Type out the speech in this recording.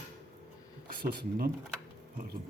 Kısasından, pardon.